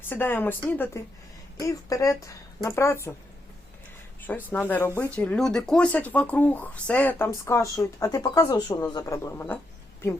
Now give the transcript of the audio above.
Сідаємо снідати і вперед на працю. Щось треба робити. Люди косять вокруг, все там скашують. А ти показував, що у нас за проблема, да? Пім.